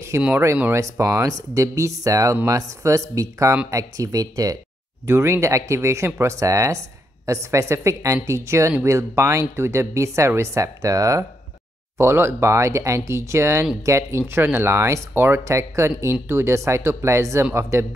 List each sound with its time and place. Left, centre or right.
0.1 s speech: right
5.0 s speech: right
12.0 s speech: right